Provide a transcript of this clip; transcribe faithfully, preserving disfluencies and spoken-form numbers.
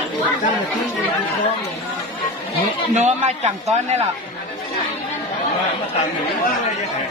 นัวมาจังตอนนี่ล่ะ.